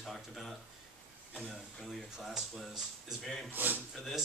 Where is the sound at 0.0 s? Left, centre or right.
Centre.